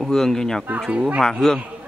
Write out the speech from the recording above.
Hương cho nhà cô chú Hòa Hương.